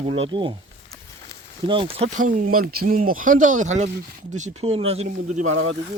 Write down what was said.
몰라도 그냥 설탕만 주면 뭐 환장하게 달려들듯이 표현을 하시는 분들이 많아가지고.